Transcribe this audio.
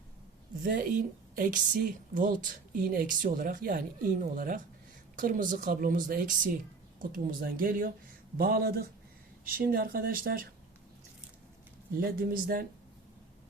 V in eksi volt in eksi olarak, yani in olarak kırmızı kablomuz da eksi kutbumuzdan geliyor. Bağladık. Şimdi arkadaşlar, LED'imizden.